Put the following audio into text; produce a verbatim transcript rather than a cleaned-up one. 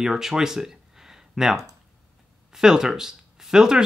Your choice. Now, filters. Filters.